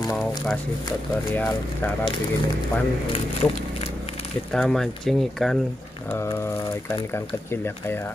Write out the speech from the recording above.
Mau kasih tutorial cara bikin umpan untuk kita mancing ikan-ikan kecil ya, kayak